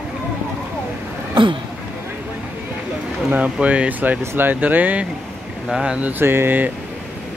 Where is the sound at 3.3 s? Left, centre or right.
Centre.